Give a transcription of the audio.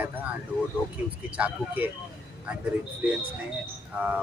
था एंड वो लोग उसके चाकू के अंडर इन्फ्लुएंस में।